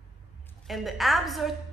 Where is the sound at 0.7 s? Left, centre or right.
Centre.